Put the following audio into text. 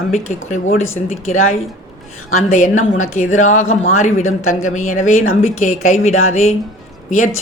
நம்பிக்கை குறைவோடு சிந்திக்கிறாய். அந்த எண்ணம் உனக்கு எதிராக மாறிவிடும் தங்கமே. எனவே நம்பிக்கையை கைவிடாதே. முயற்சி.